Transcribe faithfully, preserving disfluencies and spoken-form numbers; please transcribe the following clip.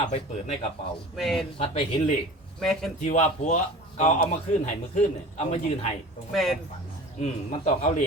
ไปเปิดในกระเป๋า แมน พัดไปเห็นเลข แมน ที่ว่าผัวเอาเอามาขึ้นให้มาขึ้นเนี่ยเอามายืนให้ แมน อืมมันต้องเอาเลข